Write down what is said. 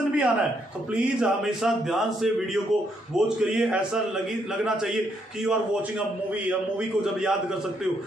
भी आना है। तो प्लीज हमेशा ध्यान से वीडियो को वॉच करिए, ऐसा लगना चाहिए कि you are watching a movie, या मूवी को जब याद कर सकते हो।